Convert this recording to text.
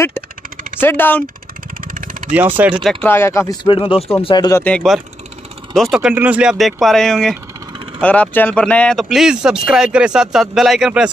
Sit down. जी हाँ, उस side से ट्रैक्टर आ गया काफ़ी स्पीड में दोस्तों, हम साइड हो जाते हैं एक बार। दोस्तों कंटिन्यूसली आप देख पा रहे होंगे। अगर आप चैनल पर नए हैं तो प्लीज़ सब्सक्राइब करें, साथ साथ bell icon press.